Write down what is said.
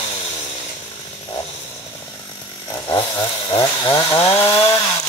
(no speech)